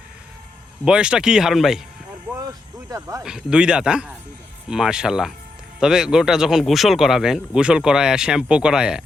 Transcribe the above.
বয়সটা কি হারুন ভাই? এর বয়স 2 দাঁত ভাই। 2 দাঁত? হ্যাঁ, মাশাআল্লাহ। তবে গরুটা যখন গোসল করাবেন, গোসল করায় শ্যাম্পু করায়।